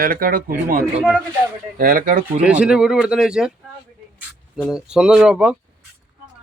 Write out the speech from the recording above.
ഏലക്കാട് കുരു മാത്രം. ഏലക്കാട് കുരു. ചേച്ചിന്റെ വീട് ഇവിടെ തന്നെ ചേച്ചി? സ്വന്തം ഷോപ്പാ?